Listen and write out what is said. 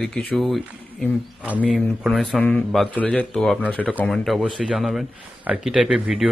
কিছু আমি ইনফরমেশন বাদ চলে যায় তো আপনারা সেটা কমেন্টে অবশ্যই জানাবেন। আর কী টাইপের ভিডিও।